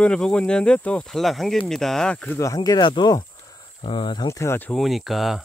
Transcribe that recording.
을 보고 있는데 또 달랑 한 개입니다. 그래도 한 개라도 상태가 좋으니까.